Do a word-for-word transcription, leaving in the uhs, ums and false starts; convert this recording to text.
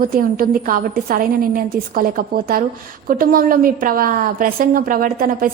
ఉంటుంది కాబట్టి సరైన నిర్ణయం తీసుకోలేకపోతారు. కుటుంబంలో మీ ప్రవ ప్రసంగ ప్రవర్తనపై.